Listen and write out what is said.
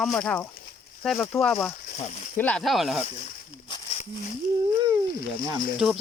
อมบ่เท่า ใส่บักทั่วบ่ ครับ คือลาบเท่าเหรอครับ เหลืองงามเลย จูบ